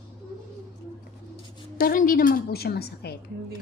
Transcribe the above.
Pero hindi naman po siya masakit. Hindi.